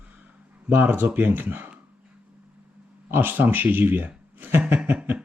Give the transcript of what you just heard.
Bardzo piękna. Aż sam się dziwię.